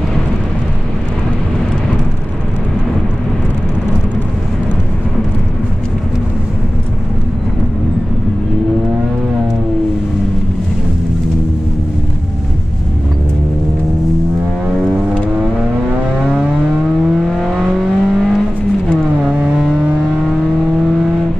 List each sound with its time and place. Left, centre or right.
17.1 s vehicle: centre
19.4 s vehicle: centre